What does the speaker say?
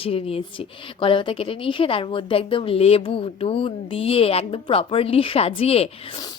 ছিঁড়ে নিয়ে এসেছি। কলা পাতা কেটে নিয়ে এসে তার মধ্যে একদম লেবু নুন দিয়ে একদম প্রপারলি সাজিয়ে।